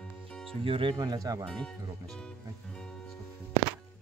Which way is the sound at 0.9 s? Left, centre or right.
Right.